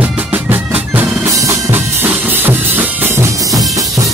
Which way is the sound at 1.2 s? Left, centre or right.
Right.